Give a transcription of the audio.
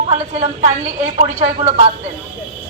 ওখানে ছিলাম, কাইন্ডলি এই পরিচয়গুলো বাদ দেন।